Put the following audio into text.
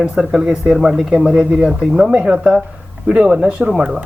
Friend ಸರ್ಕಲ್ಗೆ share ಮಾಡಲಿಕ್ಕೆ ಮರೆಯದಿರಿ ಅಂತ ಇನ್ನೊಮ್ಮೆ ಹೇಳ್ತಾ ವಿಡಿಯೋವನ್ನು ಶುರು ಮಾಡುವ.